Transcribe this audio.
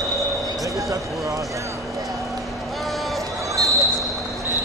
I think it's up we're on.